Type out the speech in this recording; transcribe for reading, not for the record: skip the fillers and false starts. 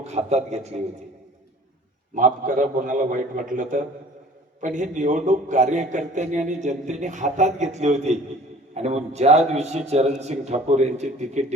हातात घेतली होती. माफ करा कोणाला वाईट वाटलं तर, पण ही निवडणूक कार्यकर्त्यांनी आणि जनतेने हातात घेतली होती. आणि मग ज्या दिवशी चरणसिंग ठाकूर यांची तिकीट.